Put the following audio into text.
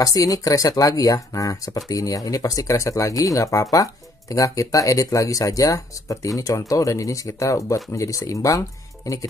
Pasti ini kereset lagi ya. Nah, seperti ini ya. Ini pasti kereset lagi, nggak apa-apa. Tinggal kita edit lagi saja seperti ini contoh, dan ini kita buat menjadi seimbang. Ini kita